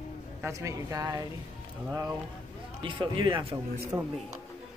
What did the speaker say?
That's meet your guide. Hello. You did not film this. Film me.